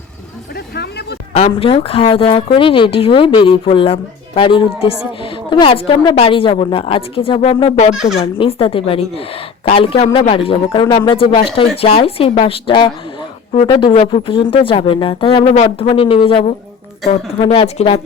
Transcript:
আমরাও খাওয়া দাওয়া করে রেডি হয়ে বেরিয়ে পড়লাম বাড়ির উদ্দেশ্যে। তবে আজকে আমরা বাড়ি যাব না, আজকে যাব আমরা বর্ধমান মেজদাতে বাড়ি। কালকে আমরা বাড়ি যাব, কারণ আমরা যে বাসটায় যাই সেই বাসটা পুরোটা দুর্গাপুর পর্যন্ত যাবে না, তাই আমরা বর্ধমানে নেমে যাব। বর্ধমানে আজকে রাত।